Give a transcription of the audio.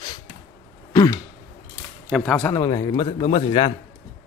Em tháo sẵn bằng này mất thời gian.